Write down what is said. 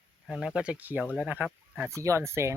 ทางนั้นก็จะเขียวแล้วนะครับ อาจจะย้อนแสง